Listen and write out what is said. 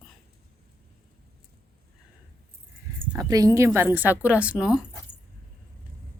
அப்புறம் இங்கேயும் பாருங்கள் சக்குரா ஸ்னோ.